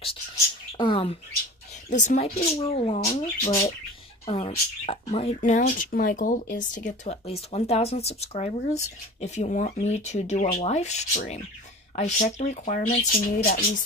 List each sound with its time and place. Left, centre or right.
0.7 s speech: left